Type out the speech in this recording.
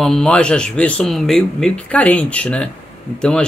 Nós às vezes somos meio que carentes, né? Então